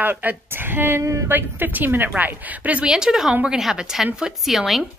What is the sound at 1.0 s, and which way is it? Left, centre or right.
Speech, right.